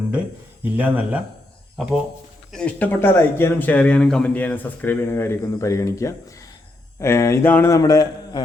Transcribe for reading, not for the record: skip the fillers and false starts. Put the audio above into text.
ഉണ്ട്, ഇല്ല എന്നല്ല. അപ്പോൾ ഇഷ്ടപ്പെട്ടാൽ ലൈക്ക് ചെയ്യാനും ഷെയർ ചെയ്യാനും കമൻറ്റ് ചെയ്യാനും സബ്സ്ക്രൈബ് ചെയ്യുന്ന കാര്യമൊക്കെ ഒന്ന് പരിഗണിക്കുക. ഇതാണ് നമ്മുടെ